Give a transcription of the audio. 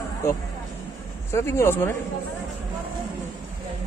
Tuh. Saya tinggi loh sebenarnya.